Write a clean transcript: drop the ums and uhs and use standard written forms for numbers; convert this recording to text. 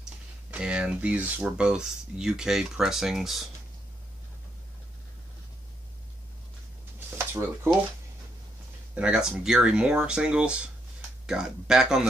And these were both UK pressings. That's really cool. Then I got some Gary Moore singles. Got Back on the